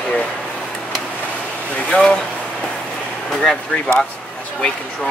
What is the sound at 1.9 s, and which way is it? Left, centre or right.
Speech, left.